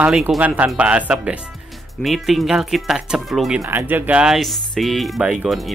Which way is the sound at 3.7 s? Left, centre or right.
Right.